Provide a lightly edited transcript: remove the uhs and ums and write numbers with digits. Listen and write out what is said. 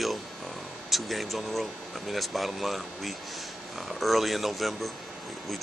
Two games on the road. I mean, that's bottom line. We early in November, we